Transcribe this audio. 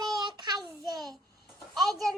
খাইছে, এই জন্য।